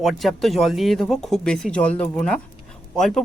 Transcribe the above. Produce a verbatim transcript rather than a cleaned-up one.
পর্যাপ্ত জল দিয়ে দেবো, খুব বেশি জল দেবো না, অল্প।